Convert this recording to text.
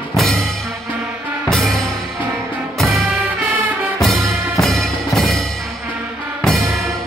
(no speech)